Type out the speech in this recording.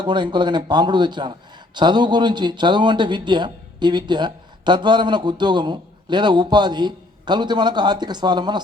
కూడా ఇంకోలాగా నేను పాంపుడు తెచ్చాను. చదువు గురించి, చదువు అంటే విద్య, ఈ విద్య తద్వారా మనకు ఉద్యోగము లేదా ఉపాధి కలిగితే మనకు ఆర్థిక స్వావలంబన.